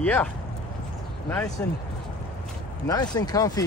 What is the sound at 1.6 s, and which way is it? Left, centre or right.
Speech, centre.